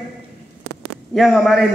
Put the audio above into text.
यह हमारे।